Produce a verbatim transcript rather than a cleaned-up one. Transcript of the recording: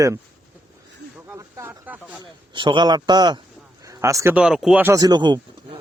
সকাল আটটা। আজকে তো আর কুয়াশা ছিল খুব।